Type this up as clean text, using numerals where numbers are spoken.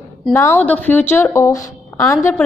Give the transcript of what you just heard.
Now the future of Andhra.